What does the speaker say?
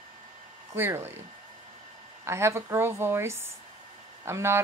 Clearly. I have a girl voice. I'm not